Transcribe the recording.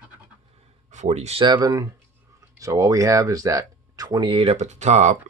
47. So all we have is that 28 up at the top.